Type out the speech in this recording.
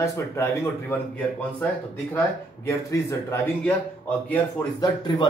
इसमें ड्राइविंग और driven gear कौन सा है, तो दिख रहा है gear 3 is the driving gear और gear 4 is the driven.